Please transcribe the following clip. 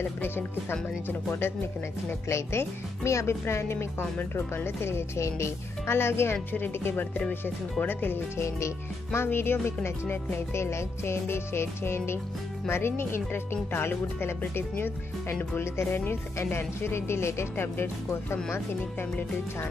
సెలబ్రేషన్కి సంబంధించిన ఫొటోస్ మీకు నచ్చినట్లయితే మీ అభిప్రాయాన్ని మీ కామెంట్ రూపంలో తెలియచేయండి. అలాగే అన్షురెడ్డికి బర్త్డే విషెస్ని కూడా తెలియచేయండి. మా వీడియో మీకు నచ్చినట్లయితే లైక్ చేయండి, షేర్ చేయండి. మరిన్ని interesting Tollywood celebrities news and బుల్లితెర news and Anshu Reddy latest updates కోసం మా సినీ ఫ్యామిలీ 2 ఛానల్.